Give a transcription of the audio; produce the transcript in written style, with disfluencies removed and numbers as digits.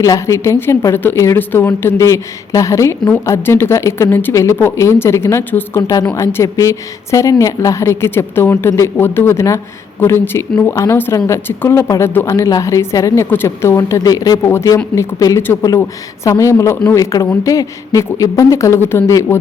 Lahari tension పడుతూ ఏడుస్తూ ఉంటుంది. లహరి, నువ్వు అర్జెంటుగా ఇక్కడి నుంచి వెళ్ళిపో, ఏం జరిగినా చూసుకుంటాను అని చెప్పి శరణ్య లహరికి చెప్తూ ఉంటుంది. వద్దు వదిన గురించి నువ్వు అనవసరంగా చిక్కుల్లో పడద్దు అని లహరి శరణ్యకు చెప్తూ ఉంటుంది. రేపు ఉదయం నీకు పెళ్లి చూపులు సమయంలో నువ్వు ఇక్కడ ఉంటే నీకు ఇబ్బంది కలుగుతుంది.